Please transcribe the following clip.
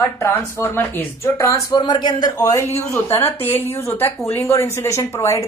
Transformer is, जो transformer के अंदर ऑयल यूज होता है ना, तेल यूज होता है कूलिंग और इंसुलेशन प्रोवाइड।